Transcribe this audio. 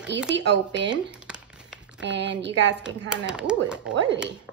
Easy open. And you guys can kind of, ooh, it's oily.